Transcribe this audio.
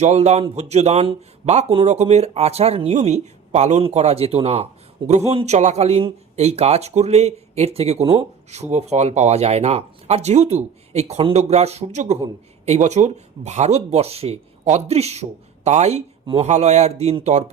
জলদান, ভোজ্যদান বা কোনো রকমের আচার নিয়মই পালন করা যেত না। গ্রহণ চলাকালীন এই কাজ করলে এর থেকে কোনো শুভ ফল পাওয়া যায় না। আর যেহেতু এই খণ্ডগ্রাস সূর্যগ্রহণ এই বছর ভারতবর্ষে অদৃশ্য, তাই মহালয়ার দিন তর্পণ।